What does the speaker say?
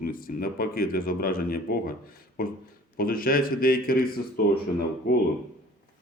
Навпаки, для зображення Бога позичаються деякі риси з того, що навколо.